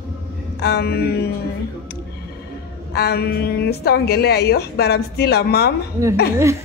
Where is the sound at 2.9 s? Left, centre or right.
Left.